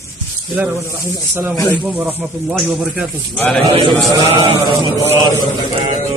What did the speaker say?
Bismillahirrahmanirrahim. Assalamualaikum warahmatullahi wabarakatuh. Waalaikumsalam warahmatullahi wabarakatuh.